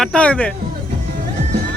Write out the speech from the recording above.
Cut ஆகுது.